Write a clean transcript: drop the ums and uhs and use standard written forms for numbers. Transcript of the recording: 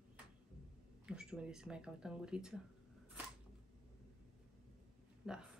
Nu știu unde se mai caută în guriță. Da.